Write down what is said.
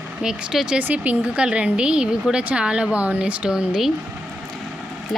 Next వచ్చేసి pink colour అండి. ఇవి కూడా చాలా బాగున్నాయి స్టోన్ది.